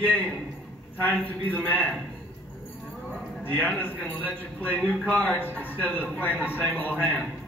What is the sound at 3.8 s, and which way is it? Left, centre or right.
A man's voice, left.